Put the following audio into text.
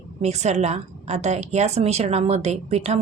मिक्सरला. आता याच मिश्रणामध्ये पिठा.